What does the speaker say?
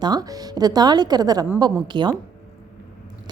தான். இது தாளிக்கிறது ரொம்ப முக்கியம்.